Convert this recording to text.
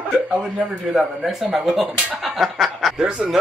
I would never do that, but next time I will. There's another.